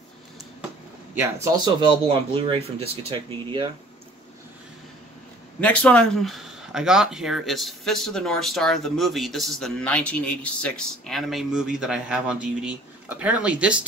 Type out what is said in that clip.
Yeah, it's also available on Blu-ray from Discotek Media. Next one I got here is Fist of the North Star, the movie. This is the 1986 anime movie that I have on DVD. Apparently, this